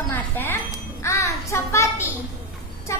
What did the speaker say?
மாட்டேன். சப்பாத்தி.